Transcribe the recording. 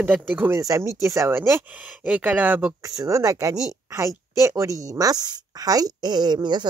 だってごめんなさい。ミッケさんはね、カラーボックスの中に入っております。はい。皆さん。